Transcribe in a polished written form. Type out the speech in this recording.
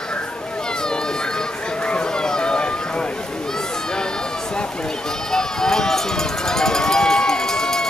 Separate, but I haven't seen him play, but I noticed he was separate.